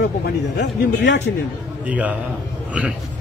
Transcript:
ಆರೋಪ ಮಾಡಿದ್ದಾರೆ, ನಿಮ್ಮ ರಿಯಾಕ್ಷನ್ ಏನು? ಈಗ.